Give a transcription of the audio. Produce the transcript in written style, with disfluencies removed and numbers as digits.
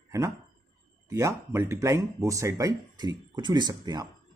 है ना, या multiplying both side by 3, कुछ भी लिख सकते हैं आप।